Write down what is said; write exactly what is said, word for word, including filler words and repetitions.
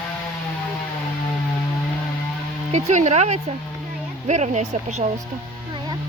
Кицюнь, нравится? Выровняйся, пожалуйста. А я.